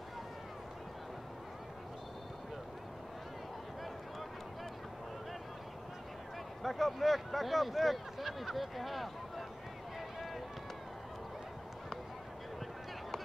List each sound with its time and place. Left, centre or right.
6.6 s speech: centre